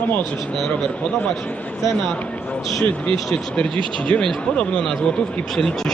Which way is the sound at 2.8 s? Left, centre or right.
Left.